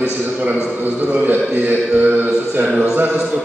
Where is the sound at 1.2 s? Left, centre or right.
Right.